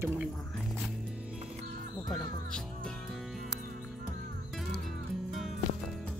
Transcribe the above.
と思います。ここからこう切って。